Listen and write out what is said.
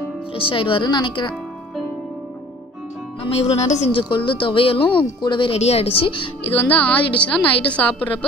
Fresh ஆகிடுவாருன்னு நினைக்கிறேன். நம்ம இவ்வளோ நேரம் செஞ்ச கொள்ளு துவையலும் கூடவே ரெடி ஆகிடுச்சு. இது வந்து ஆறிடுச்சுன்னா நைட்டு சாப்பிட்றப்ப.